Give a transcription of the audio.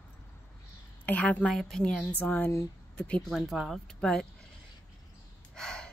I have my opinions on the people involved, but